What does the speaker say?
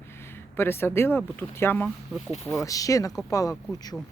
Пересадила, бо тут яма викопувала. Ще накопала кучу.